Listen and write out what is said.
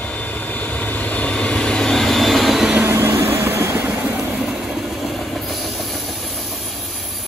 (no speech)